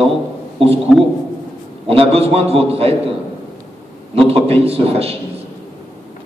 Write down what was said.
Au secours, on a besoin de votre aide, notre pays se fascise.